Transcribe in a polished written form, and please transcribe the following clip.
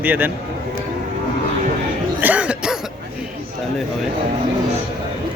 দিয়ে দেন, তাহলে হবে।